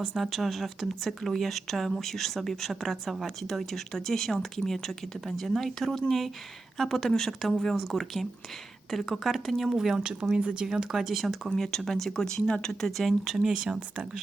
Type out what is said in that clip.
Oznacza, że w tym cyklu jeszcze musisz sobie przepracować. Dojdziesz do dziesiątki mieczy, kiedy będzie najtrudniej, a potem już, jak to mówią, z górki. Tylko karty nie mówią, czy pomiędzy dziewiątką a dziesiątką mieczy będzie godzina, czy tydzień, czy miesiąc. Także.